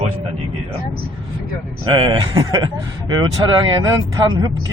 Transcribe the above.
이루어진다는 얘기예요. 신기하네. 네. 이 차량에는 탄 흡기.